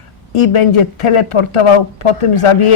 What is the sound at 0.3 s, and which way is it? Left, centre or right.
Speech, left.